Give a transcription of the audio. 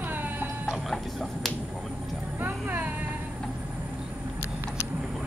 Mama.